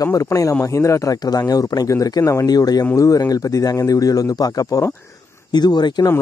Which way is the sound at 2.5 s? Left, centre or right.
Left.